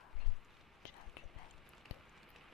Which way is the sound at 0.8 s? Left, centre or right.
Left.